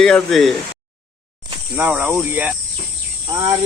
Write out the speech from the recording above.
ঠিক আছে। না ওরা উড়িয়া। আর।